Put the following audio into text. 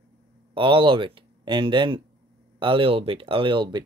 All of it. And then a little bit, a little bit.